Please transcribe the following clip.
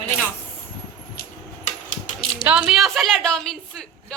Dominoes. Dominoes അല്ല, ഡൊമിൻസ്.